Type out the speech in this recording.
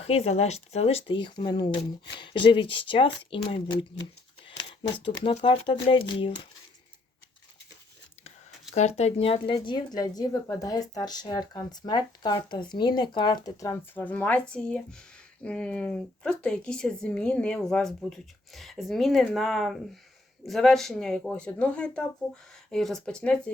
Залиште їх в минулому. Живіть час і майбутнє. Наступна карта для дів. Карта дня для дів. Для дів випадає старший аркан смерть, карта зміни, карти трансформації. Просто якісь зміни у вас будуть. Зміни на завершення якогось одного етапу і розпочнеться.